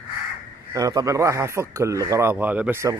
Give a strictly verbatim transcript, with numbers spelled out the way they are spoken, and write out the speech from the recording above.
أنا طبعا راح افك الغراب هذا، بس أبغى.